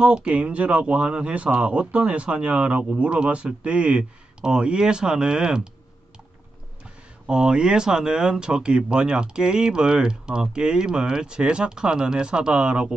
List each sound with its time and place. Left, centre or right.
0.0 s speech: right
6.8 s speech: right